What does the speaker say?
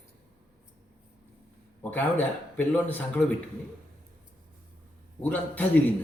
ఒక ఆవిడ పిల్లోని సంకలో పెట్టుకుని ఊరంతా తిరిగింది.